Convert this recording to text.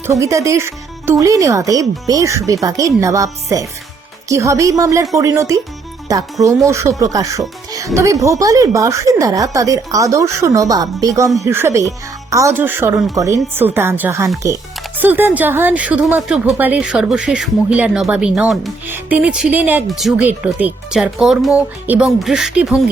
স্থগিতাদেশ তুলে নেওয়াতে বেশ বিপাকে নবাব সাইফ। কি হবে এই মামলার পরিণতি তা ক্রমশ প্রকাশ্য। তবে ভোপালের বাসিন্দারা তাদের আদর্শ নবাব বেগম হিসেবে আজও স্মরণ করেন সুলতান জাহানকে। সুলতান জাহান শুধুমাত্র ভোপালের সর্বশেষ মহিলা নবাবী নন, তিনি ছিলেন এক যুগের প্রতীক, যার কর্ম এবং দৃষ্টিভঙ্গি।